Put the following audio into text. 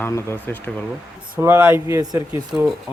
ধারণা দেওয়ার চেষ্টা করব। সোলার আইপিএস এর কিছু।